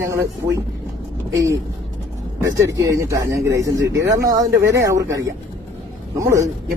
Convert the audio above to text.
ഞങ്ങൾ പോയി ഈ ടെസ്റ്റ് അടിച്ച് കഴിഞ്ഞിട്ടാണ് ഞങ്ങൾക്ക് ലൈസൻസ് കിട്ടിയത്. കാരണം അതിന്റെ വില അവർക്കറിയാം. നമ്മൾ.